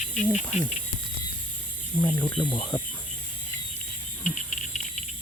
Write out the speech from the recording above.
โอ้ พัน แม่นหลุดแล้วบ่ครับ